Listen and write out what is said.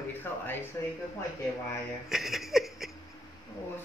เข้าไอเซยก็ห้อยใจวายอะ โอ้